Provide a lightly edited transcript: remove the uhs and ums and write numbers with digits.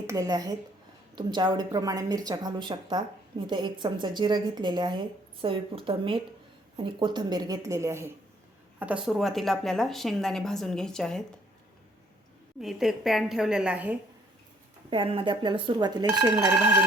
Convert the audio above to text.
घेतलेले आहेत. तुमच्या आवडीप्रमाणे मिरच्या घालू शकता. मी इथे एक चमचा जिरं घेतलेले आहे, चवीपुरतं मीठ आणि कोथिंबीर घेतलेली आहे. आता सुरुवातीला आपल्याला शेंगदाणे भाजून घ्यायचे आहेत. मी इथे एक पॅन ठेवलेला आहे. पॅनमध्ये आपल्याला सुरुवातीला शेंगदाणे भाजून.